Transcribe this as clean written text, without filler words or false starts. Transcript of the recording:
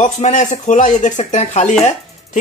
Box मैंने ऐसे खोला, ये देख सकते हैं खाली है, ठीक।